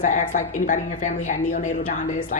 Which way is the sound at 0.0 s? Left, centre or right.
Left.